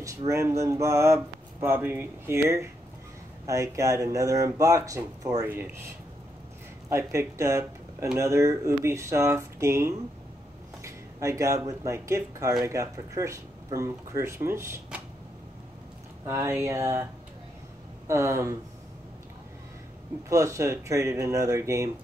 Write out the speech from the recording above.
It's Ramblin' Bob, Bobby here. I got another unboxing for you. I picked up another Ubisoft game I got with my gift card I got for from Christmas. I plus I traded another game.